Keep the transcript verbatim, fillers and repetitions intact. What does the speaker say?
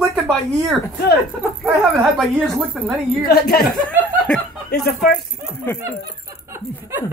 Licking my ear. Good. I haven't had my ears licked in many years. Good. Good. This is the first.